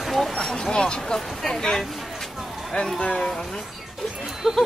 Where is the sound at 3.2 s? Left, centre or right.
Centre.